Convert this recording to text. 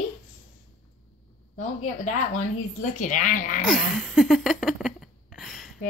Don't get with that one. He's looking.